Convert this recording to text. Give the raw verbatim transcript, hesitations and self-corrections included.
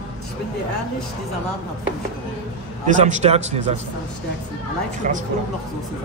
Ich bin dir ehrlich, dieser Laden hat für mich gewonnen. Ist am stärksten, ihr sagst. Ist am stärksten. Allein schon die Krass, Bruder. Knoblauchsoße.